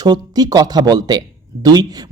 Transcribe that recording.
সত্যি কথা বলতে। 2।